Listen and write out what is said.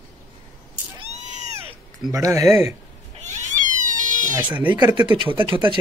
बड़ा है, ऐसा नहीं करते तो छोटा छोटा।